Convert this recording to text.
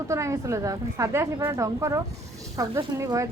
তো নামিয়ে চলে যাও, তুমি ছাদে আসলে পরে ঢং করো, শব্দ শুনলি ভয়।